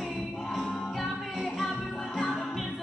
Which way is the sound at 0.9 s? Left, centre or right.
Centre.